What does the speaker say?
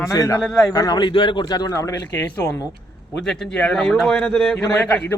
കാരണം നമ്മൾ ഇതുവരെ കൊടുക്കാത്തതുകൊണ്ട് നമ്മുടെ മേലെ കേസ് വന്നു. ഒരു തെറ്റും ചെയ്യാതെ ഇത്.